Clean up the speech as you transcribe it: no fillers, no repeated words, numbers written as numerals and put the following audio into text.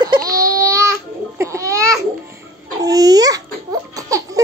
Iya.